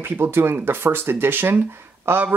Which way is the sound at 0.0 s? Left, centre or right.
Right.